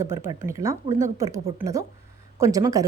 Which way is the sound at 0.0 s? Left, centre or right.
Centre.